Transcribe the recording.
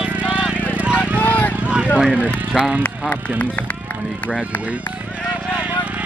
He'll be playing at Johns Hopkins when he graduates.